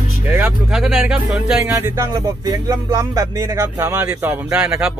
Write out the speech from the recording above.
โอเคครับลูกค้าท่านใดนะครับสนใจงานติดตั้งระบบเสียงล้ำๆแบบนี้นะครับ สามารถติดต่อผมได้นะครับ